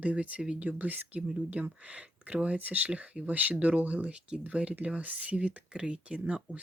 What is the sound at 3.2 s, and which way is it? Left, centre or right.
Speech, right.